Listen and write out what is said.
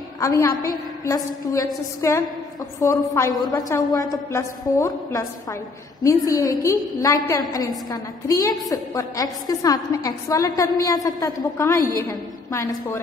अब यहाँ पे plus 2x square और 4 5 और बचा हुआ है तो plus 4 plus 5 means ये है कि like term arrange करना, 3x और x के साथ में x वाला टर्म भी आ सकता है, तो वो कहाँ ये है -4।